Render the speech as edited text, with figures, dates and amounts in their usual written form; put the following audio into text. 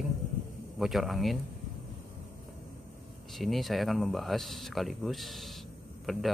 Bocor angin. Di sini saya akan membahas sekaligus pedal.